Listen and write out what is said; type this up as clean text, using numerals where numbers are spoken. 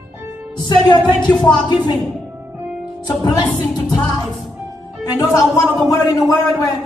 Savior, thank you for our giving. It's a blessing to tithe. And those are one of the word in the word where.